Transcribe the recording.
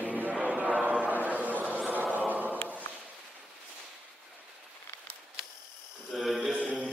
그때 예수님.